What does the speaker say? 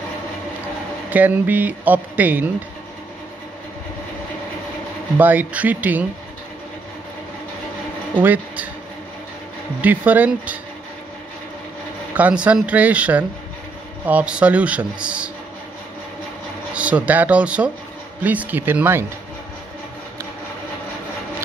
Can be obtained by treating with different concentration of solutions. So that also please keep in mind.